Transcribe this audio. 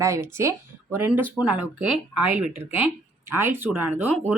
கடாய் வச்சு ஒரு 2 ஸ்பூன் அளவுக்கு ஆயில் விட்டுருக்கேன். ஆயில் சூடானதும் ஒரு